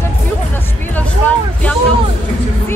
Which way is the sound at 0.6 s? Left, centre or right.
Centre.